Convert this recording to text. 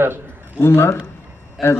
Bunlar.